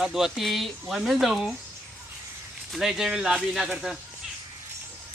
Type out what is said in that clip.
આ દોતી હું મેલ દઉં, હું લઈ જઈ લાંબી ના કરતા.